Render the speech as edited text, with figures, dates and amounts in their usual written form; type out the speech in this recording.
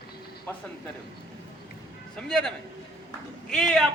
પસંદ કર્યો. સમજ્યા તમે? તો એ.